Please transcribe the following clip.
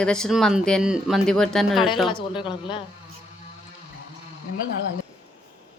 ഏകദേശം മന്തി പോലെ തന്നെ കേട്ടോ. ചോറിന്റെ കളറല്ലേ? നമ്മൾ നാളെ.